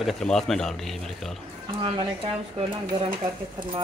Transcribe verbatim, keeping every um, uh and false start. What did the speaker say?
Thermos में डाल रही है मेरे ख्याल। हाँ, मैंने कहा उसको ना गर्म करके थर्मास।